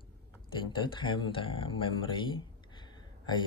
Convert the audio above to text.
ទិញទៅថែមតា memory ហើយ។